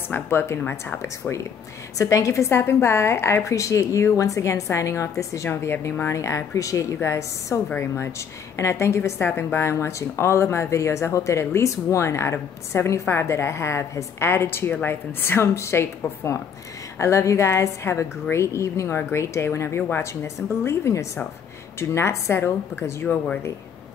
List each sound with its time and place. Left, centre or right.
0.1 s a woman's voice: left
2.0 s a woman's voice: left
6.1 s a woman's voice: left
7.7 s a woman's voice: left
8.5 s a woman's voice: left